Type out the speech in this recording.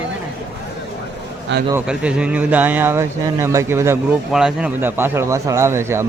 આ જો કલ્પેશભાઈ બધા અહીંયા આવે છે ને બાકી બધા ગ્રુપ વાળા છે ને બધા પાછળ પાછળ આવે છે. આ.